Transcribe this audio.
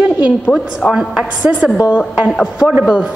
Inputs on accessible and affordable.